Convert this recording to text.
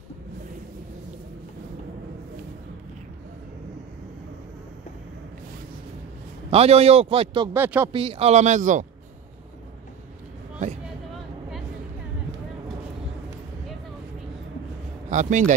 Nagyon jók vagytok, becsapi alla mezzo. Hát mindegy.